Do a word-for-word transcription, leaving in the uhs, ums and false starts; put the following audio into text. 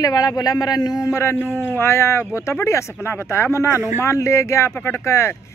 वाला बोला मेरा न्यू मेरा न्यू आया, बहुत बढ़िया सपना बताया मना, हनुमान ले गया पकड़ के।